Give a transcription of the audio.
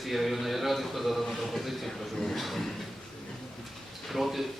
Районної ради. Хто за дану пропозицію, прошу голосувати. Проти?